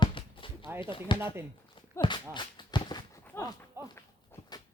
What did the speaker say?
Ah, ito, tingnan natin. Ah. Ah.